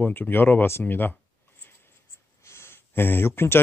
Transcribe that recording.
한번 좀 열어봤습니다. 예, 6핀짜리.